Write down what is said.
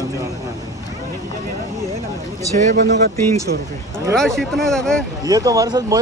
6 बंदों का 300 रुपये। रश इतना ज़्यादा है। ये तो हमारे साथ।